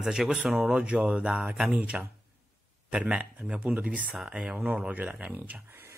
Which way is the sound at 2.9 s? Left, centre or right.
Right.